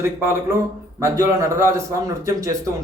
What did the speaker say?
దిక్పాలకులు, మధ్యలో నటరాజస్వామి నృత్యం చేస్తూ.